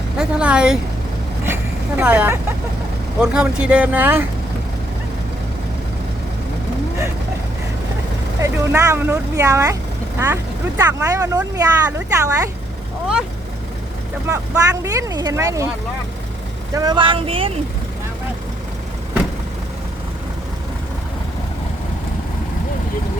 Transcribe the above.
ได้เท่าไหร่ เท่าไหร่อ่ะ โอนเข้าบัญชีเดิมนะ ไปดูหน้ามนุษย์เมียไหมฮะรู้จักไหมมนุษย์เมียรู้จักไหมโอ๊ย จะมาวางบินนี่เห็นไหมนี่ จะไปวางบิน วางไป นี่ยืนตรง